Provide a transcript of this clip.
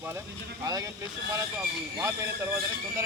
అలాగే ప్లస్ మనకు మాపైన తర్వాత తొందరగా.